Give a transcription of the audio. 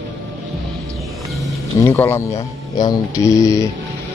Ini kolamnya yang di.